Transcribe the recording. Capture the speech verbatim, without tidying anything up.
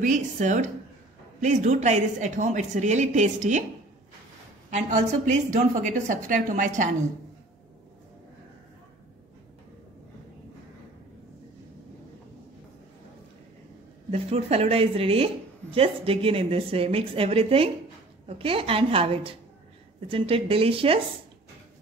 Be served. Please do try this at home. It's really tasty. And also please don't forget to subscribe to my channel. The fruit falooda is ready. Just dig in in this way. Mix everything, okay, and have it. Isn't it delicious?